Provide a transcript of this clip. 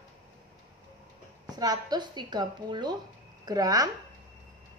130 gram.